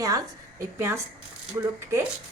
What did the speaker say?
এই পেঁয়াজগুলোকে।